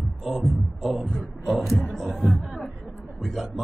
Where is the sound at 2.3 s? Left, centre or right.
Centre.